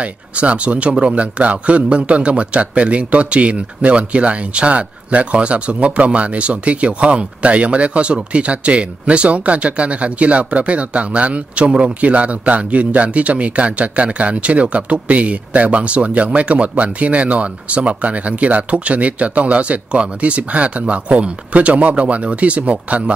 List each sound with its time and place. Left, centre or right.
0.0 s a man's voice: right